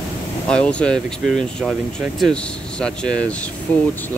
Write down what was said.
I also have experience driving tractors such as Ford.